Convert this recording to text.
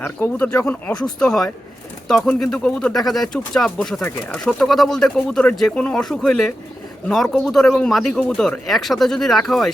আর কবুতর যখন অসুস্থ হয় তখন কিন্তু কবুতর দেখা যায় চুপচাপ বসে থাকে। আর সত্য কথা বলতে কবুতরের যে কোনো অসুখ হইলে নর কবুতর এবং মাদি কবুতর একসাথে যদি রাখা হয়,